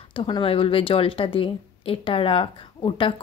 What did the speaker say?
তখন আমায় বলবে জলটা দে, এটা রাখ, ওটা।